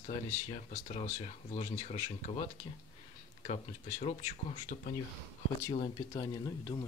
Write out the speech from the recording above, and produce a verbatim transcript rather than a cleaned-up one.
Остались, я постарался увлажнить хорошенько ватки, капнуть по сиропчику, чтобы они хватило им питания. Ну и думаю,